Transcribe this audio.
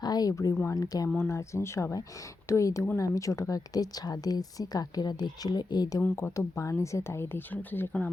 Hi everyone, কেমন আছেন সবাই? তো এই দেখুন আমি ছোটো কাকিদের ছাদে এসেছি, কাকিরা দেখছিলো এই দেখুন কত বান এসে তাই দেখছিলো। তো সেখানে।